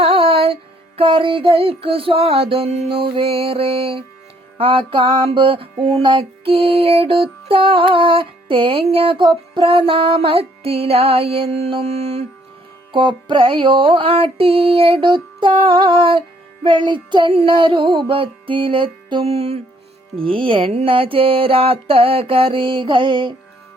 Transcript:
കറികൾക്ക് സ്വാദൊന്നു വേറെ. ആ കാമ്പ് ഉണക്കിയെടുത്ത തേങ്ങ കൊപ്ര നാമത്തിലായെന്നും കൊപ്രയോ ആട്ടിയെടുത്താൽ വെളിച്ചെണ്ണ രൂപത്തിലെത്തും. ഈ എണ്ണ ചേരാത്ത കറികൾ.